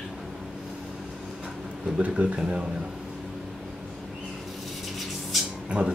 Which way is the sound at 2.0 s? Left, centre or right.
Right.